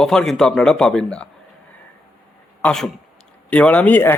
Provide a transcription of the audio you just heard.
Offer কিন্তু আপনারা পাবেন না। আসুন এবার আমি এক